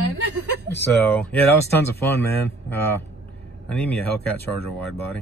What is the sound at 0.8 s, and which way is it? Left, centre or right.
Speech, centre.